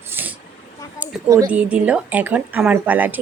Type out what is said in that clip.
ও দিয়ে দিল, এখন আমার পালা, ঠিক।